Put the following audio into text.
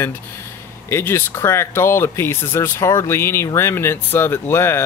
And it just cracked all to pieces. There's hardly any remnants of it left.